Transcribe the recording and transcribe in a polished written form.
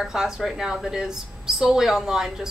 Our class right now that is solely online, just